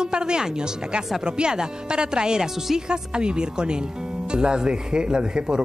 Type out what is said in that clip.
Un par de años la casa apropiada para traer a sus hijas a vivir con él. Las dejé por